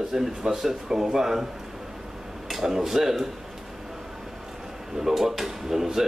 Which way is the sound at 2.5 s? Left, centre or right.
Centre.